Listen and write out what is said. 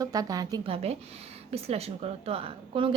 তা গাণিতিকভাবে বিশ্লেষণ করো। তো কোনো।